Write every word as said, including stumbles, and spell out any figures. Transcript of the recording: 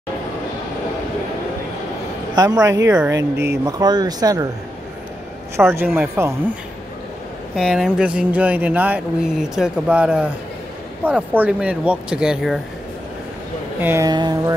I'm right here in the McCarter Center charging my phone, and I'm just enjoying the night. We took about a about a forty minute walk to get here, and we're